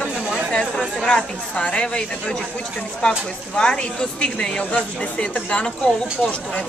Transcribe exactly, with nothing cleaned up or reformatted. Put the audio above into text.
Da moja sestra se vrati iz Sarajeva i da dođe kući da mi spakuje stvari i to stigne, jel da, za desetak dana ko ovu poštu, recimo.